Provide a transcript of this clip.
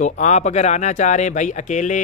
तो आप अगर आना चाह रहे हैं भाई अकेले।